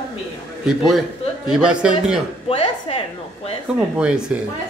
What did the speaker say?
Mío. Y va a ser mío. Puede ser, no, puede ser. ¿Cómo puede ser? Puede